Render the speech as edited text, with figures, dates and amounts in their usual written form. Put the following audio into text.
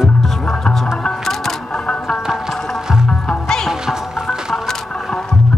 決まっとっちゃう。